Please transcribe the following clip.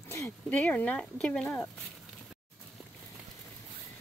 They are not giving up.